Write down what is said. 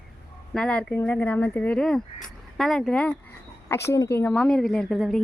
நல்லா இருக்குங்களா கிராமத்து வீடு? நல்லா இருக்குல்ல? ஆக்சுவலி எனக்கு எங்கள் மாமியார் வீட்டில் இருக்கிறத விட.